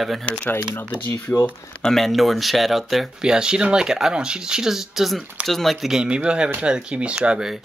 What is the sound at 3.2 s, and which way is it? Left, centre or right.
Speech, centre.